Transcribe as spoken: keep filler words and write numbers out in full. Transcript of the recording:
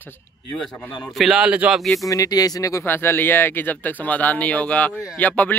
You है समाधान। और तो फिलहाल जो आपकी कम्युनिटी है, इसने कोई फैसला लिया है कि जब तक समाधान नहीं होगा या पब्लिक?